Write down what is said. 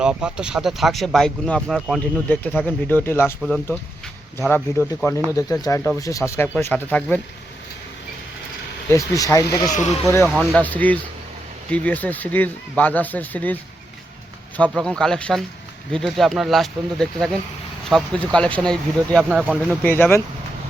Offer তো সাথে থাকছে। বাইকগুলো আপনারা কন্টিনিউ দেখতে থাকেন ভিডিওটি লাস্ট পর্যন্ত। যারা ভিডিওটি কন্টিনিউ দেখতেন, চ্যানেলটা অবশ্যই সাবস্ক্রাইব করে সাথে থাকবেন। এসপি শাইন থেকে শুরু করে হন্ডা সিরিজ, টিভিএসের সিরিজ, বাজাজের সিরিজ, সব রকম কালেকশান ভিডিওটি আপনারা লাস্ট পর্যন্ত দেখতে থাকেন। সব কিছু কালেকশান এই ভিডিওটি আপনারা কন্টিনিউ পেয়ে যাবেন।